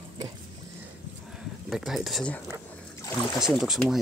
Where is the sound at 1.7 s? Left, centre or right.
Centre.